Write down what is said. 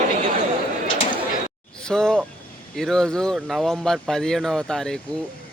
So ఈరోజు November 15వ తారీఖు.